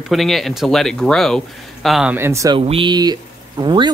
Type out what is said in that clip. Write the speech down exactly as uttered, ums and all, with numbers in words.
Putting it and to let it grow. Um, and so we really